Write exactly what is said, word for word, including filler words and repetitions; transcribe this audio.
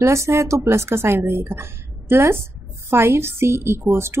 Plus है तो plus का साइन रहेगा, plus five c equals to.